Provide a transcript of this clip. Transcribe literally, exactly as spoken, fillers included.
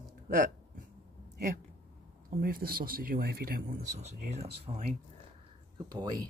Look. Here. I'll move the sausage away if you don't want the sausages, that's fine. Good boy.